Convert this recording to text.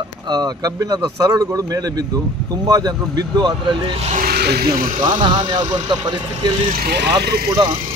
ಕಬ್ಬಿಣದ ಸರಳುಗಳು ಮೇಲೆ ಬಿದ್ದು ತುಂಬ ಜನರು ಬಿದ್ದು ಅದರಲ್ಲಿ ಪ್ರಾಣಹಾನಿ ಆಗುವಂಥ ಪರಿಸ್ಥಿತಿಯಲ್ಲಿ ಇತ್ತು. ಆದರೂ ಕೂಡ.